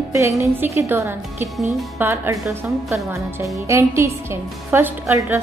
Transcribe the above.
Pregnancy के दौरान कितनी बार अल्ट्रासाउंड करवाना चाहिए? Anti scan first.